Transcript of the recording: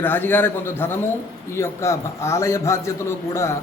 రాజుగారి కొంత ధనము ఈ యొక్క ఆలయ బాధ్యతలు కూడా.